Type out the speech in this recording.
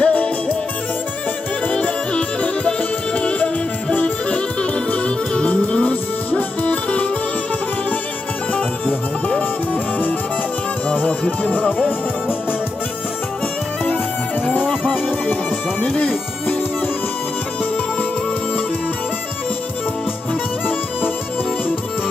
Bravo, Fitim, bravo. Opa, Samili.